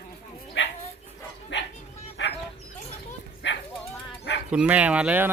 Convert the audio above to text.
คุณแม่มาแล้วนะ